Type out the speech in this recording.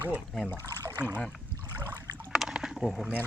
แม่นบ่ นั่น โอ้โห แม่น